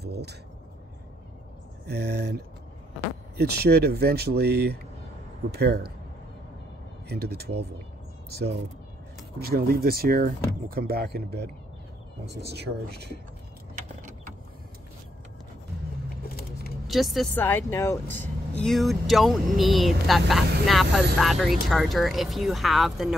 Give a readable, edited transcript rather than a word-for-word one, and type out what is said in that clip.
Volt, and it should eventually repair into the 12 volt. So we're just going to leave this here. We'll come back in a bit once it's charged. Just a side note, you don't need that NAPA battery charger if you have the